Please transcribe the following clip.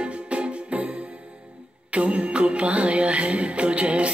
तुमको पाया है तो जैसे।